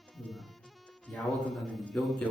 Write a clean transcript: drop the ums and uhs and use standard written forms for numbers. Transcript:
ಯಾವುದು ನನಗೆ ಯೋಗ್ಯ.